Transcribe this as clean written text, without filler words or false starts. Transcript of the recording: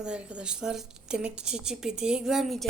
Arkadaşlar, demek ki ChatGPT'ye güvenmeyeceğiz.